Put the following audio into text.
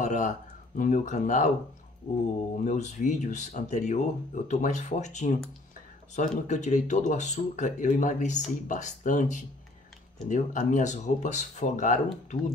Parar no meu canal, os meus vídeos anterior, eu tô mais fortinho. Só que no que eu tirei todo o açúcar, eu emagreci bastante, entendeu? As minhas roupas folgaram tudo.